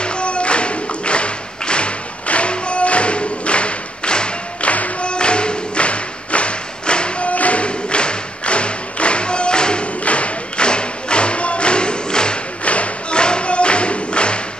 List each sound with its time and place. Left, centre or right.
0.0 s music: left
4.6 s music: left
5.0 s music: left
7.2 s music: left
10.0 s thump: left
10.7 s music: left
12.6 s thump: left
13.2 s music: left